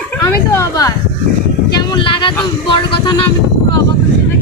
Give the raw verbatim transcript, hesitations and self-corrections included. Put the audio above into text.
আমি তো অবাক, কেমন লাগা তো বড় কথা না, আমি তো পুরো অবাক হয়েছি।